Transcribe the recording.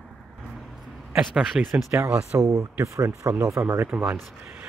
Especially since they are so different from North American ones.